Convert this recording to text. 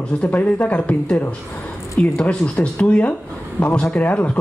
Este país necesita carpinteros. Y entonces, si usted estudia, vamos a crear las